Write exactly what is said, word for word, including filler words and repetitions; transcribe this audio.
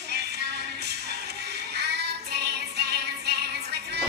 I'll dance, dance, dance with my.